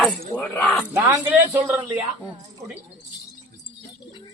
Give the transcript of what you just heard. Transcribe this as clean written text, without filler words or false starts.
நாங்களே சொல்றோம் இல்லையா? குடி.